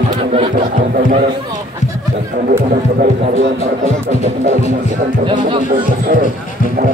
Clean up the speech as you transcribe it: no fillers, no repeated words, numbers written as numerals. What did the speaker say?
Daripada Arda Barat dan kami undang kembali kehadiran para penonton untuk kembali menyaksikan pertandingan besok sore antara.